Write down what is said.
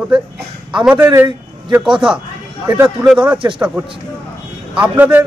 আমাদের এই যে কথা, এটা তুলে ধরার চেষ্টা করছি। আপনাদের।